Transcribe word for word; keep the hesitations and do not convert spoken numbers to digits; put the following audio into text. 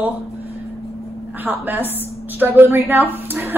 Hot mess, struggling right now.